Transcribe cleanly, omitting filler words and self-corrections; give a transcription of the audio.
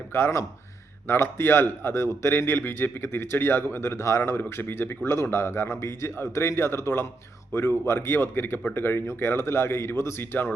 കാരണം നടത്തിയാൽ അത് ഉത്തരേന്ത്യയിൽ BJPക്ക് തിരിച്ചടിയാകും എന്നൊരു ധാരണ ഒരുപക്ഷെ BJPക്ക് ഉള്ളതുകൊണ്ടാകാം. കാരണം ഉത്തരേന്ത്യ അത്രത്തോളം ഒരു വർഗീയവത്കരിക്കപ്പെട്ട് കഴിഞ്ഞു. കേരളത്തിലാകെ 20 സീറ്റാണുള്ളത്.